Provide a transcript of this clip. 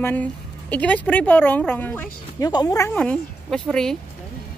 Men iki wis free apa urung rong? Wis. Ya kok murah men, wis free.